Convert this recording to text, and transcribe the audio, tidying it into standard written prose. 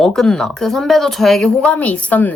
어긋나. 그 선배도 저에게 호감이 있었는지.